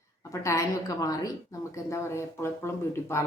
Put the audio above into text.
അപ്പോൾ ടാനും ഒക്കെ മാറി നമുക്ക് എന്താ പറയുക, എപ്പോഴെപ്പോഴും ബ്യൂട്ടി പാർലർ.